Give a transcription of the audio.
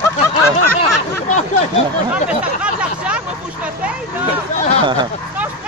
Non, mais ça prend de l'argent, moi, faut que je me paye, là. Sinon, je